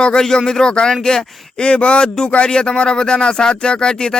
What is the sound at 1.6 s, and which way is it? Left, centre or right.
Speech, left.